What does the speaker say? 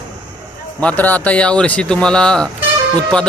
मात्र आता यावर्षी तुम्हाला उत्पादन.